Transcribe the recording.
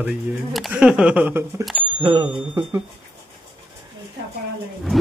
रही है।